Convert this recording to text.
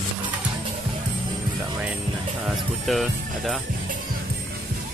Ini budak main skuter ada.